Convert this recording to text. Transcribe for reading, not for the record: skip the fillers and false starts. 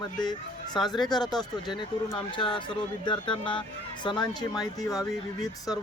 मध्ये साजरे करत असतो, जेणेकरून आमच्या सर्व विद्यार्थ्यांना सणांची माहिती व्हावी, विविध सर्व.